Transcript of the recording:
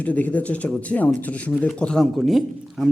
দেখে দেওয়ার চেষ্টা করছি আমাদের ছোটো সময়দের কথার অঙ্ক নিয়ে।